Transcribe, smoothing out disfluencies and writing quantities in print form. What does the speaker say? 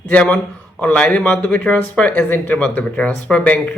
যেমন অনলাইনের মাধ্যমে ট্রান্সফার, এজেন্টের মাধ্যমে ট্রান্সফার, ব্যাংক।